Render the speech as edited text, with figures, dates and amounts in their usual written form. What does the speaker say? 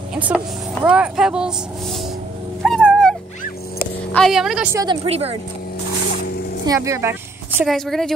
And some rock pebbles. Pretty bird! Ivy, I'm going to go show them Pretty Bird. Yeah, I'll be right back. So guys, we're going to do